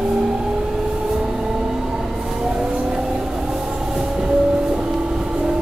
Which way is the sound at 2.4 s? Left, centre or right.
Centre.